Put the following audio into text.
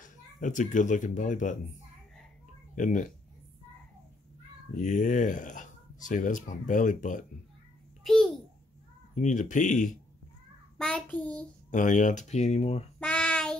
That's a good looking belly button, isn't it? Yeah. See, that's my belly button. Pee. You need to pee? Bye, pee. Oh, you don't have to pee anymore? Bye.